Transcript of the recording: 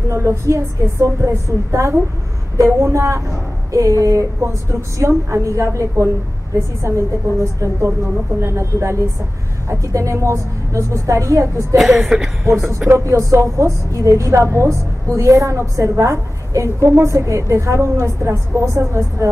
Tecnologías que son resultado de una construcción amigable precisamente con nuestro entorno, ¿no? Con la naturaleza. Aquí tenemos, nos gustaría que ustedes por sus propios ojos y de viva voz pudieran observar en cómo se dejaron nuestras cosas,